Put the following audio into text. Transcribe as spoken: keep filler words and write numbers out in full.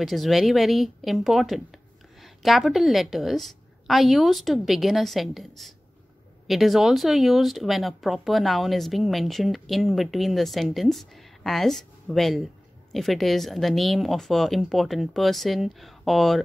Which is very, very important. Capital letters are used to begin a sentence. It is also used when a proper noun is being mentioned in between the sentence as well. If it is the name of an important person or